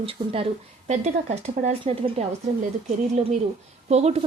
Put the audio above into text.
పెద్దగా కష్టపడాల్సినటువంటి అవసరం లేదు. కెరీర్లో మీరు పోగొట్టుకున్న